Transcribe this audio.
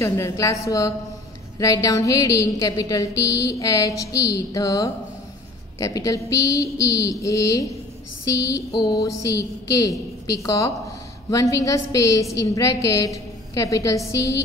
General classwork. Write down heading capital THE the, capital PEACOCK peacock, one finger space in bracket capital C.